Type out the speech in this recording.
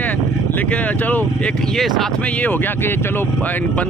लेकिन चलो एक ये साथ में ये हो गया कि चलो।